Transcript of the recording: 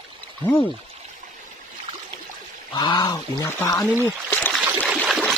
Wow, ini apaan ini?